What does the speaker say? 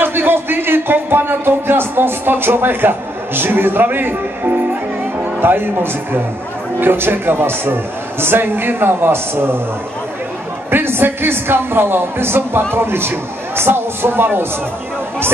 Гости и компанията от дясно 100 човека. Живи и здрави. Дай музика. Köçek havası, zengin havası. 1800 kandıralı bizim patron için. Sağ olsun, var olsun.